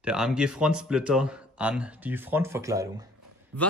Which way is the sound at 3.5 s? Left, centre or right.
Right.